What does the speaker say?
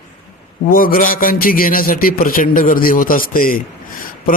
व ग्राहकांची घेण्यासाठी प्रचंड गर्दी होत असते.